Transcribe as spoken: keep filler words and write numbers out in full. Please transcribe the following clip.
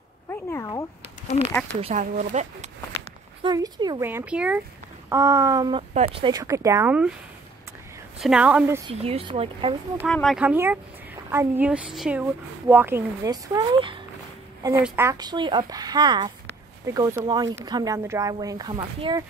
Right now, I'm gonna exercise a little bit. So there used to be a ramp here, um, but they took it down. So now I'm just used to, like, every single time I come here, I'm used to walking this way. And there's actually a path that goes along. You can come down the driveway and come up here.